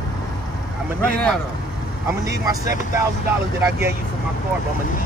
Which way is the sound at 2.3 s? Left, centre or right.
Centre.